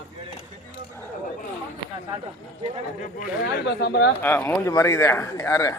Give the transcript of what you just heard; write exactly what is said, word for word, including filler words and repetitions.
ஆ, மூஞ்சி மறையுதே யாரு?